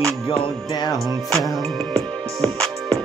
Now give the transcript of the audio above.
Go downtown.